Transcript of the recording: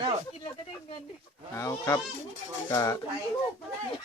กินแล้วก็ได้เงิน เอาครับ ก็